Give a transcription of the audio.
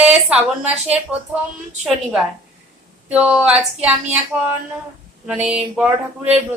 শ্রাবণ মাসের প্রথম শনিবার। তো আজকে আমি এখন মানে বড় ঠাকুরের ব্রত।